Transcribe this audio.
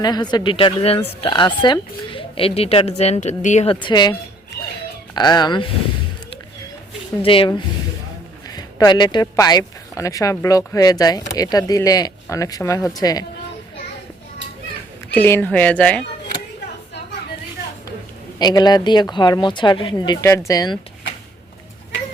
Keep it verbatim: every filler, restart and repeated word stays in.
হচ্ছে ডিটারজেন্ট আছে, এই ডিটারজেন্ট দিয়ে হচ্ছে যে টয়লেটের পাইপ অনেক সময় ব্লক হয়ে যায়, এটা দিলে অনেক সময় হচ্ছে ক্লিন হয়ে যায়। এগুলা দিয়ে ঘর মোছার ডিটারজেন্ট।